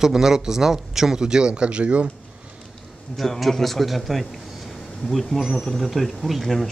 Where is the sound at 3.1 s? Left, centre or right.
Centre.